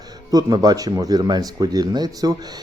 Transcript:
Тут ми бачимо вірменську дільницю.